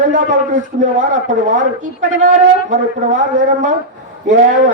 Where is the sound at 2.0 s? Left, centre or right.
Right.